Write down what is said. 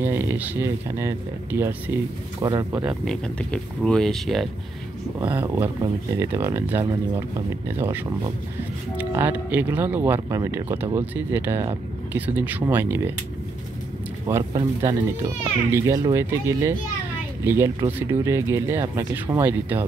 এসে এখানে টিআরসি করার পরে আপনি এখান থেকে ক্রোয়েশিয়ার ওয়ার্ক পারমিট নিয়ে যেতে পারবেন, Germany work permit নিয়ে যাওয়া সম্ভব। আর এগুলো হলো ওয়ার্ক পারমিটের কথা বলছি, যেটা কিছুদিন সময় নেবে। ওয়ার্ক পারমিট জানেনই তো, আপনি লিগ্যাল ওয়েতে গেলে, লিগ্যাল প্রসিডিউরে গেলে আপনাকে সময় দিতে হবে।